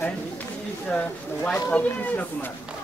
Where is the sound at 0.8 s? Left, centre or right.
Centre.